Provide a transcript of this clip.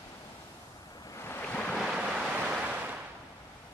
(no speech)